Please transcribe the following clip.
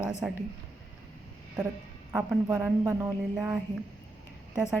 साठी. तर आपण वरण बनवलेलं आहे. त्यासाठी.